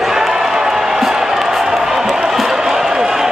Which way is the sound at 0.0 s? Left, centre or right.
Centre.